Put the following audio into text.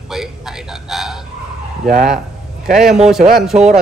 Biển thấy đã. Dạ, cái mua sữa anh xua rồi.